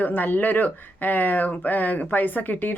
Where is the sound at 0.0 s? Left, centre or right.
Left.